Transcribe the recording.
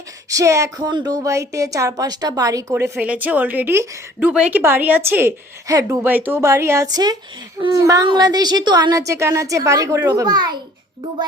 সে এখন দুবাইতে 4-5টা বাড়ি করে ফেলেছে অলরেডি। দুবাই কি বাড়ি আছে? হ্যাঁ, দুবাইতেও বাড়ি আছে। বাংলাদেশে তো আনাচে কানাচে বাড়ি করে। দুবাই।